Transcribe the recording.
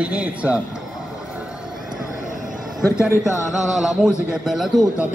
Giovinezza. Per carità, no, no, la musica è bella tutta.